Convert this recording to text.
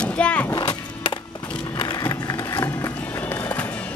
Dad.